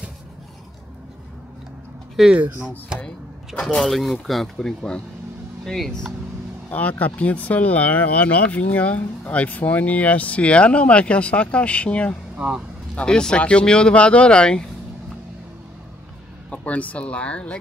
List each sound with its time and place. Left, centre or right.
2.1 s speech: centre
3.6 s speech: centre
6.7 s speech: centre
12.4 s speech: centre
12.9 s speech: centre
16.4 s speech: centre